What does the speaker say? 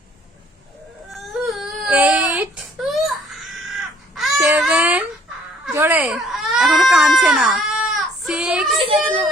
8, 7, জোরে, এখনো কাঁদছে না। 6।